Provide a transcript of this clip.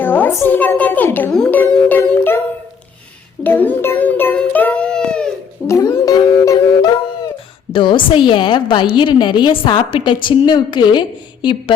தோசை வந்தது டும் டும் டும் டும் டும் டும் டும் டும் டும் டும் டும் டும். தோசைய வயிறு நிறைய சாப்பிட்ட சின்னுவுக்கு இப்ப.